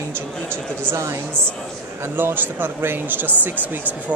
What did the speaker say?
In each of the designs and launched the product range just 6 weeks before.